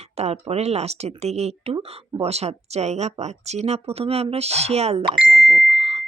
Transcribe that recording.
তারপরে লাস্টের দিকে একটু বসার জায়গা পাচ্ছি না। প্রথমে আমরা শিয়ালদা যাব।